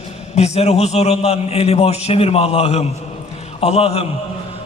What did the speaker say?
Bizleri huzurundan eli boş çevirme Allah'ım. Allah'ım.